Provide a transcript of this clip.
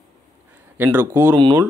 என்று கூறும் நூல்.